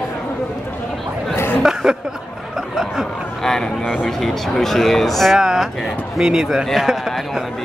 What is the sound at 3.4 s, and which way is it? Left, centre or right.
Speech, centre.